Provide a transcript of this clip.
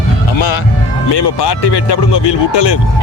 అమ్మా, మేము పార్టీ పెట్టినప్పుడు ఇంకో వీళ్ళు పుట్టలేదు.